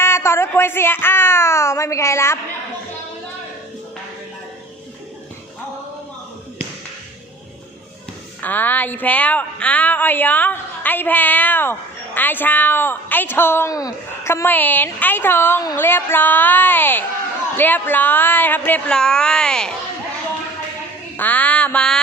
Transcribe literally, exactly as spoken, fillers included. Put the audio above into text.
ต่อด้วยกล้วยเสียอ้าวไม่มีใครรับ อ่าอีแพลวอ้าวอ้อยยอไอแพลวไอชาวไอธงเขมรไอธงเรียบร้อย เรียบร้อยครับเรียบร้อย มามา